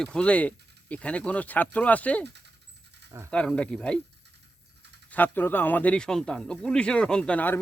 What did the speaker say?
খোঁজে এখানে কোনো ছাত্র আছে? কারণটা কি ভাই? ছাত্র তো আমাদেরই সন্তান, ও পুলিশেরও সন্তান, আর্মি।